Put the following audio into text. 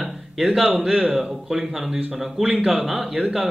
எதுக்காக வந்து cooling fan வந்து யூஸ் பண்ணுறாங்க? கூலிங்காக தான். எதுக்காக?